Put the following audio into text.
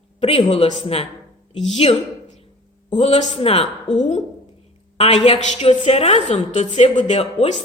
Приголосна Й, голосна У, а якщо це разом, то це буде ось.